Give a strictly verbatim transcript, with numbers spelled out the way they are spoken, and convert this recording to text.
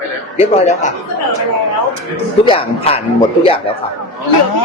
เรียบร้อยแล้วค่ะ ทุกอย่างผ่านหมดทุกอย่างแล้วค่ะ เหลือ